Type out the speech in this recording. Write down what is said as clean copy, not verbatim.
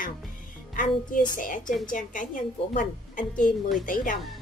Anh chia sẻ trên trang cá nhân của mình, anh chi 10 tỷ đồng.